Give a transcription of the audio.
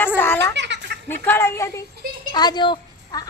સાલા, નીકળ અહીંયાથી. આ જો.